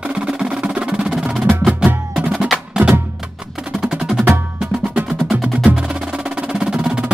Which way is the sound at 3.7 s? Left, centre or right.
Centre.